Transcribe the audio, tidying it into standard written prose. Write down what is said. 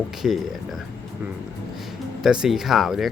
เคนะ แต่สีขาวเนี่ย